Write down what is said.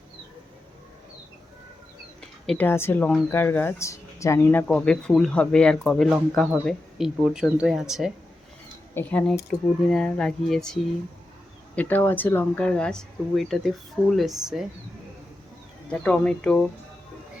এটা আছে লঙ্কার গাছ, জানি না কবে ফুল হবে আর কবে লঙ্কা হবে, এই পর্যন্তই আছে। এখানে একটু পুদিনা লাগিয়েছি। এটাও আছে লঙ্কার গাছ, তবু এটাতে ফুল এসছে। এটা টমেটো।